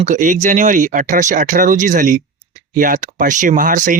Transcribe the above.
1 जानेवारी 1818 रोजी झाली. यात 500 महार सैनिक.